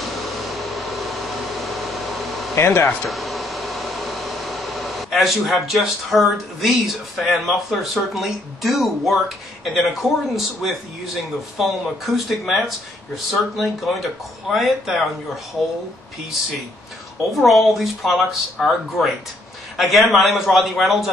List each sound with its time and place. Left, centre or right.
0.0 s a sound: centre
2.5 s speech: left
2.9 s speech: centre
17.4 s speech: centre